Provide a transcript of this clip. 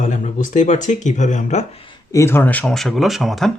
তাহলে আমরা বুঝতেই পারছি কিভাবে আমরা এই ধরনের সমস্যাগুলো সমাধান।